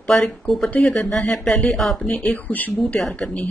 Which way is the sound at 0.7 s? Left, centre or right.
Left.